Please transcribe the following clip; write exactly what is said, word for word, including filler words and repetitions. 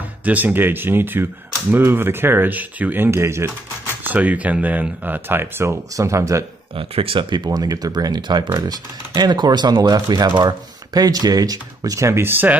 Disengaged. You need to move the carriage to engage it so you can then uh, type. So sometimes that uh, tricks up people when they get their brand new typewriters. And of course, on the left, we have our page gauge, which can be set.